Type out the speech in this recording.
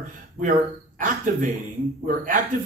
We are activating.